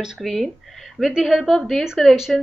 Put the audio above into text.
Screen. With the help of these corrections,